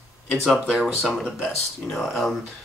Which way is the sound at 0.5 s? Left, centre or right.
Centre.